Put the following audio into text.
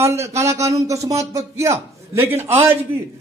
काला कानून को समाप्त किया, लेकिन आज भी।